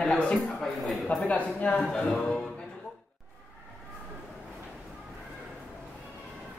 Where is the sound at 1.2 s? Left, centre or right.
Left.